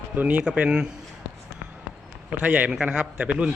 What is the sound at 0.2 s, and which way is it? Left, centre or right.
Speech, centre.